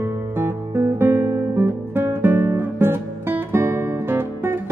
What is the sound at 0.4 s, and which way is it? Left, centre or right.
Guitar, right.